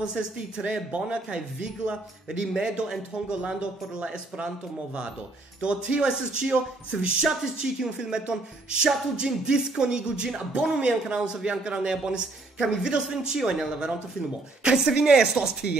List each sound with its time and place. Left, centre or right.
0.0 s a man's voice: centre
5.6 s a man's voice: right